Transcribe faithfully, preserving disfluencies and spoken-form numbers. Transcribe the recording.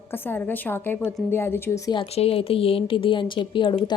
ఒక్కసారిగా షాక్ అయిపోతుంది. అది చూసి అక్షయ్ అయితే ఏంటిది అని చెప్పి అడుగుతాడు.